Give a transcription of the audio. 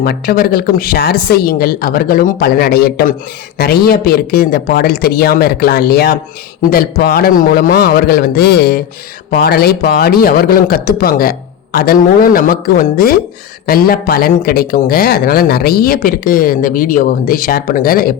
மற்றவர்களுக்கும் ஷேர் செய்யுங்கள், அவர்களும் பலனடையட்டும். நிறைய பேருக்கு இந்த பாடல் தெரியாமல் இருக்கலாம் இல்லையா? இந்த பாடல் மூலமாக அவர்கள் வந்து பாடலை பாடி அவர்களும் கற்றுப்பாங்க. அதன் மூலம் நமக்கு வந்து நல்ல பலன் கிடைக்குங்க. அதனால் நிறைய பேருக்கு இந்த வீடியோவை வந்து ஷேர் பண்ணுங்கள்.